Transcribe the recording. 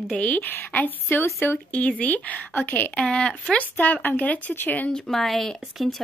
Day, and so easy. Okay, first step, I'm gonna to change my skin tone.